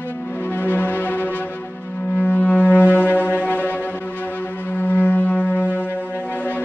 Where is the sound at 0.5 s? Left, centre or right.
Left.